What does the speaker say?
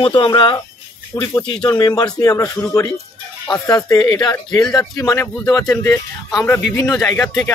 মতো আমরা 20-25 জন মেম্বার্স নিয়ে আমরা শুরু করি। আস্তে আস্তে এটা রেলযাত্রী মানে বুঝতে পারছেন যে আমরা বিভিন্ন জায়গার থেকে।